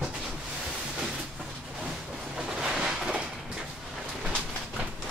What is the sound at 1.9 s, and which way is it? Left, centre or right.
Train, centre.